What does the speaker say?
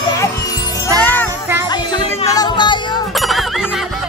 Swimming na lang tayo.